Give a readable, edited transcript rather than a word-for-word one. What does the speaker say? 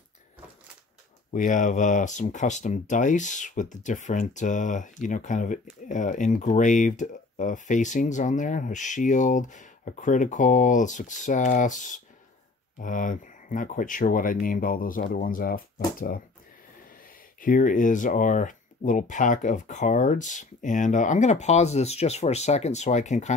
We have some custom dice with the different, you know, kind of engraved facings on there. A shield, a critical, a success. Not quite sure what I named all those other ones off, but here is our little pack of cards. And I'm going to pause this just for a second so I can kind